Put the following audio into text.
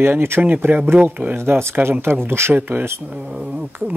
Я ничего не приобрел, то есть, да, скажем так, в душе, то есть, ну,